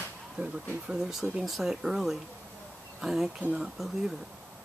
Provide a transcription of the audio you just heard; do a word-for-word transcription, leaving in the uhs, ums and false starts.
They're looking for their sleeping site early. I cannot believe it.